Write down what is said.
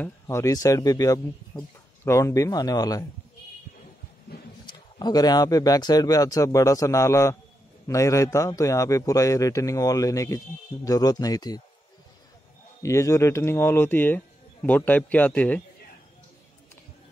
और इस साइड पे भी अब राउंड बीम आने वाला है। अगर यहाँ पे बैक साइड पे अच्छा बड़ा सा नाला नहीं रहता तो यहाँ पे पूरा ये रिटर्निंग वॉल लेने की ज़रूरत नहीं थी। ये जो रिटर्निंग वॉल होती है बहुत टाइप के आते हैं।